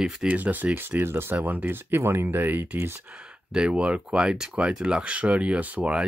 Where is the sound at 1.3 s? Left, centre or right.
Right.